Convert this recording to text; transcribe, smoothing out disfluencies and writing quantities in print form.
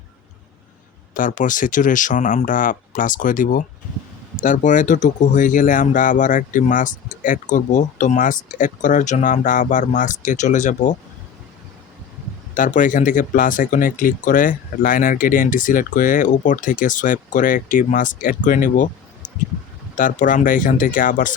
তারপর স্যাচুরেশন আমরা প্লাস করে দিব। তারপর এতটুকু হয়ে গেলে আমরা আবার একটি মাস্ক অ্যাড করব। তো মাস্ক অ্যাড করার জন্য আমরা আবার মাস্কে চলে যাব। তারপর এখান থেকে প্লাস আইকনে ক্লিক করে লাইনার গ্রেডিয়েন্টটি সিলেক্ট করে উপর থেকে সোয়াইপ করে একটি মাস্ক অ্যাড করে নিব। তারপর আমরা এখান থেকে আবার